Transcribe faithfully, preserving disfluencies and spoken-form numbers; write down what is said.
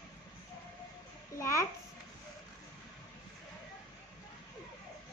Let's.